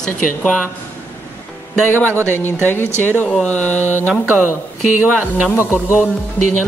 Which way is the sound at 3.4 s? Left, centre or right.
Centre.